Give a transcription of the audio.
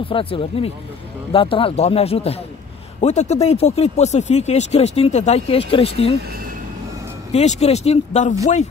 Fraților, nimic. Dar, Doamne ajută! Uite cât de ipocrit poți să fii, că ești creștin, te dai că ești creștin, că ești creștin, dar voi